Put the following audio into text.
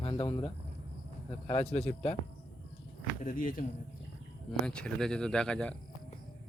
হ্যাঁ বন্ধুরা, ফেলা ছিল ছিপটা। ছেড়ে দিয়েছে মনে হচ্ছে। মনে হয় ছেড়ে দিয়েছে, তো দেখা যাক।